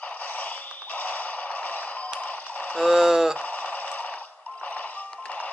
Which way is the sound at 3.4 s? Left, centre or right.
Left.